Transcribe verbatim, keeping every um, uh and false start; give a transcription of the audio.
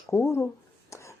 Шкуру.